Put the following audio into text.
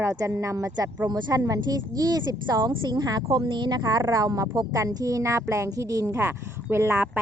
เราจะนำมาจัดโปรโมชั่นวันที่ 22 สิงหาคมนี้นะคะ เรามาพบกันที่หน้าแปลงที่ดินค่ะ เวลา